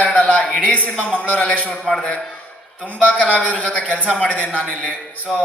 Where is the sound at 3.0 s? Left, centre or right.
Left.